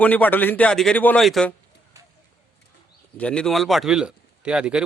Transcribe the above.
कोणी पाठवले असेल ते अधिकारी बोलवा इथं. ज्यांनी तुम्हाला पाठविलं ते अधिकारी.